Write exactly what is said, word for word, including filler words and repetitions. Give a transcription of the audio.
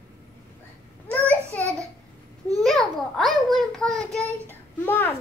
Louie said, never. I will apologize, Mom.